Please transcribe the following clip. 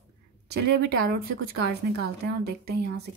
चलिए अभी टैरोट से कुछ कार्ड्स निकालते हैं और देखते हैं यहाँ से।